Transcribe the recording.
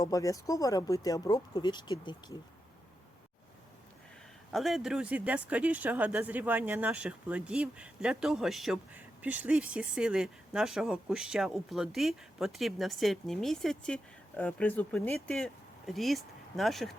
Обов'язково робити обробку від шкідників. Але, друзі, для скорішого дозрівання наших плодів, для того, щоб пішли всі сили нашого куща у плоди, потрібно в серпні місяці призупинити ріст наших.